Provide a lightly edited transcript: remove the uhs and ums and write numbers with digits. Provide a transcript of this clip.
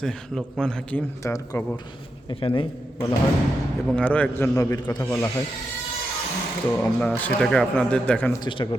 লোকমান হাকিম তার কবর এখানেই বলা হয় এবং আরও একজন নবীর কথা বলা হয়। তো আমরা সেটাকে আপনাদের দেখানোর চেষ্টা করব।